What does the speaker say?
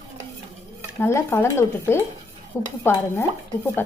நல்லா கலந்து விட்டுட்டு உப்பு பாருங்கள். உப்பு.